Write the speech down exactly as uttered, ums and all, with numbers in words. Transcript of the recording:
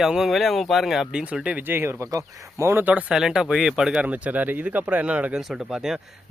அவங்கவுங்க வேலையை அவங்க பாருங்க அப்படின்னு சொல்லிட்டு விஜய் ஒரு பக்கம் மௌனத்தோட சைலண்டாக போய் படுக்க ஆரம்பிச்சிடறாரு. இதுக்கப்புறம் என்ன நடக்குதுன்னு சொல்லிட்டு பார்த்தீங்கன்னா.